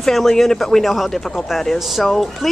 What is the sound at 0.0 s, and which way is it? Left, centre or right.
Speech, centre.